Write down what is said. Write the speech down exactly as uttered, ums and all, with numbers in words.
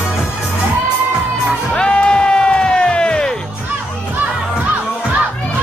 Hey!